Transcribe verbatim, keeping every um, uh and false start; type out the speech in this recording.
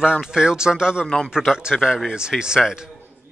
Around fields and other non-productive areas, he said.